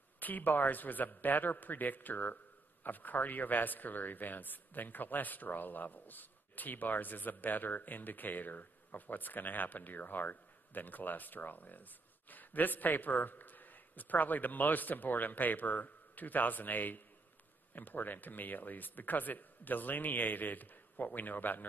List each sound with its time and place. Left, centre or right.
0.2 s speech: left